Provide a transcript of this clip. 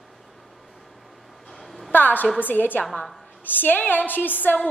大学不是也讲吗？贤人趋生物。